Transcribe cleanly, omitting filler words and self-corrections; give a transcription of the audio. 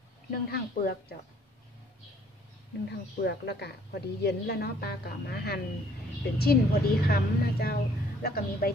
นึ่งทั้งเปลือกเจ้า นึ่งทั้งเปลือก แล้วก็พอดีเย็นแล้วเนาะ ป้าก็เอามาหั่นเป๋นชิ้นพอดีคำนะเจ้า แล้วก็มีใบ